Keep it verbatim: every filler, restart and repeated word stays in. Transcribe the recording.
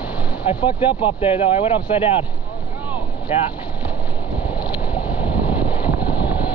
I fucked up up there though. I went upside down. Oh no. Yeah.